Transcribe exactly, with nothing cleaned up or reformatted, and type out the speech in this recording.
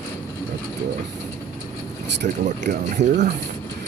But uh, let's take a look down here.